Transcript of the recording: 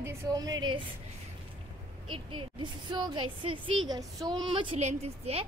So many days. This is so guys, so see guys, so much length is there.